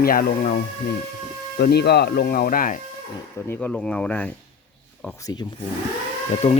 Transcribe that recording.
ยาลงเงานี่ ตัวนี้ก็ลงเงาได้นี่ตัวนี้ก็ลงเงาได้ ออกสีชมพูแต่ตรง